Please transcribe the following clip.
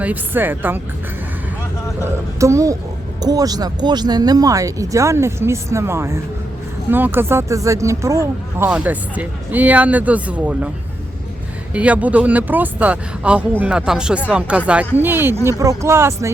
І все там. Тому кожне немає, ідеальних міст немає. Ну, а казати за Дніпро гадості я не дозволю. І я буду не просто огульно там щось вам казати. Ні, Дніпро класний.